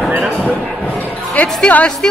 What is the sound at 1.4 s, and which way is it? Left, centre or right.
Speech, left.